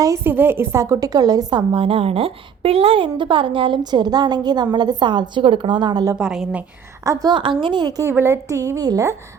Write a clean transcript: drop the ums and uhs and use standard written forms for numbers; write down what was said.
Guys, ഇത് ഇസാക്കുട്ടിക്കുള്ളൊരു സമ്മാനമാണ്. പിള്ളേർ എന്ത് പറഞ്ഞാലും ചെറുതാണെങ്കിൽ നമ്മളത് സാധിച്ചു കൊടുക്കണമെന്നാണല്ലോ പറയുന്നത്. അപ്പോൾ അങ്ങനെ ഇരിക്കെ ഇവള് TV-യിൽ